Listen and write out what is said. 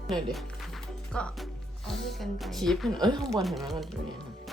หน่อยดิ ก็เอาที่กันไกล ชี้ขึ้นเอ้ยข้างบนเห็นไหมมันจะมี